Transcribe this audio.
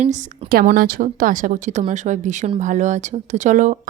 কেমন আছো? তো আশা করছি তোমরা সবাই ভীষণ ভালো আছো। তো চলো।